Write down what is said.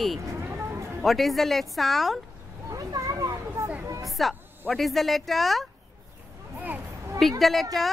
What is the sound? S. What is the letter? Pick the letter.